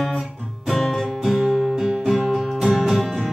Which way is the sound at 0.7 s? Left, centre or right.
Centre.